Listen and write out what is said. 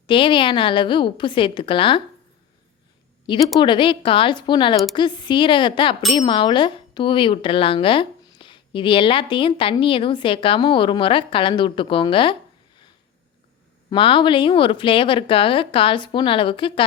தேவையான அளவு உப்பு சேர்த்துக்கலாம். இது கூடவே 1/4 ஸ்பூன் அளவுக்கு சீரகத்தை அப்படியே மாவில் தூவி விட்டுறலாங்க. இது எல்லாத்தையும் தண்ணி எதுவும் சேர்க்காம ஒரு முறை கலந்து விட்டுக்கோங்க. மாவுலேயும் ஒரு ஃப்ளேவருக்காக 1/4 ஸ்பூன் அளவுக்கு.